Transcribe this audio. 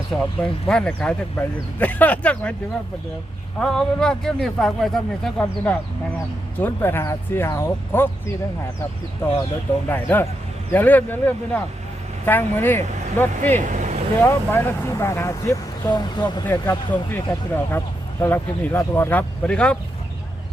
สอบเบิ่งบ้านเลยขายจักใบอยู่ จักใบถือว่าประเดิมเอาเป็นว่าเก็บนี่ฝากไว้ทำนี่สักก่อนพี่น้องนะครับ0854566415ครับติดต่อโดยตรงได้เด้ออย่าลืมอย่าลืมพี่น้อง สั่งมื้อนี้รถฟรีเหลือใบละ4.50 บาทส่งทั่วประเทศครับส่งฟรีครับพี่น้องครับสำหรับคลิปนี้ลาไปก่อนครับสวัสดีครับ